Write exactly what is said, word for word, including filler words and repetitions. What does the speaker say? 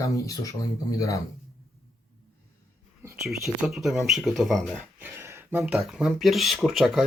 I suszonymi pomidorami. Oczywiście, co tutaj mam przygotowane? Mam tak, mam pierś z kurczaka.